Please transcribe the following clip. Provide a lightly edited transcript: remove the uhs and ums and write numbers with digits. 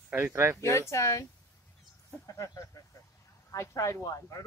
Can you try? Your turn. I tried one.